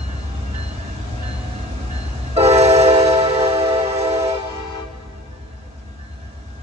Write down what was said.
(no speech)